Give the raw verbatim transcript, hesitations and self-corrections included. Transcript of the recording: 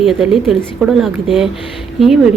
ವಿಡಿಯೋದಲ್ಲಿ ತಿಳಿಸಿಕೊಡಲಾಗಿದೆ. ಈ ವಿಡಿಯೋ.